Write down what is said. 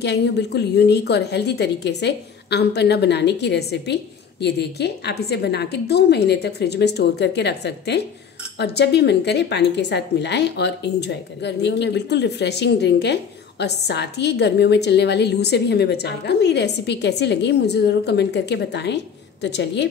आई हूँ बिल्कुल यूनिक और हेल्दी तरीके से आम पन्ना बनाने की रेसिपी। ये देखिए, आप इसे बना के 2 महीने तक फ्रिज में स्टोर करके रख सकते हैं और जब भी मन करे पानी के साथ मिलाएं और एंजॉय करें। गर्मियों में बिल्कुल रिफ्रेशिंग ड्रिंक है और साथ ही गर्मियों में चलने वाले लू से भी हमें बचाएगा। आपको मेरी रेसिपी कैसी लगी मुझे ज़रूर कमेंट करके बताएं। तो चलिए।